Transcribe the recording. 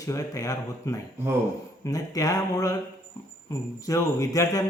शिवाय तयार होत नाही. न त्यामुळं जो विद्यार्थ्यांना.